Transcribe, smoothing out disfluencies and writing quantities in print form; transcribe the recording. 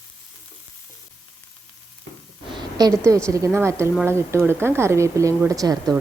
എടുത്തു വെച്ചിരിക്കുന്ന വറ്റൽമുളക് ഇട്ട് കൊടുക്കാം. കറിവേപ്പിലയും കൂടെ ചേർത്ത് കൊടുക്കാം.